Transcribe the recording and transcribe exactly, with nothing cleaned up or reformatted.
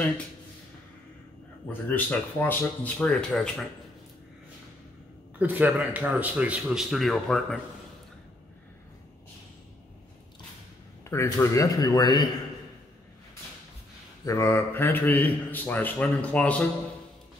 Sink with a gooseneck faucet and spray attachment. Good cabinet and counter space for a studio apartment. Turning toward the entryway, you have a pantry slash linen closet.